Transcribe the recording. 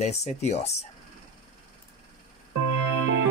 58.